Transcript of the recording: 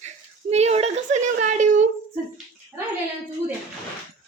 मी एवढं कसं नेऊ गाडी? चल, राहिलेल्यांचं उद्या.